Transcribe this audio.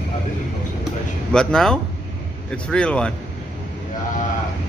But now it's real one. Yeah.